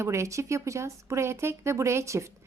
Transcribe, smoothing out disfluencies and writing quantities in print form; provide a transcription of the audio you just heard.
Buraya çift yapacağız. Buraya tek ve buraya çift.